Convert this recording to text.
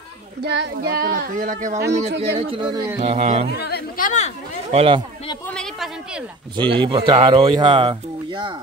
Ya. La tuya es la que va una en el pie derecho y la otra en el Ajá. Hola. ¿Me la puedo medir para sentirla? Sí, pues claro, hija. Tuya.